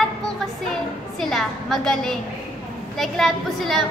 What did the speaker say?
Lahat po kasi sila magaling. Like lahat po sila.